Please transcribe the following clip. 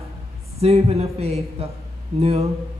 57 0.